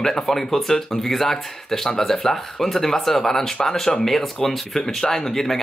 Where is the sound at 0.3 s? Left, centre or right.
Centre.